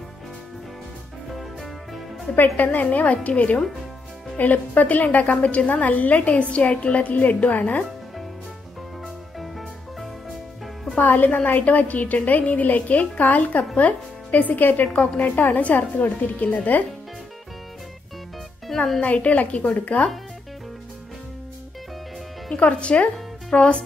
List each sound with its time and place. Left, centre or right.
2.3 s a woman's voice: left
11.0 s a woman's voice: left
18.9 s a woman's voice: left
22.6 s speech: left